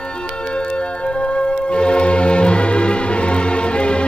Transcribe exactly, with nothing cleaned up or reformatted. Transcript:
(no speech)